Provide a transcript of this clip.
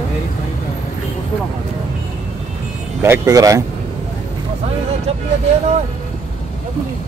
Back पे कराएं।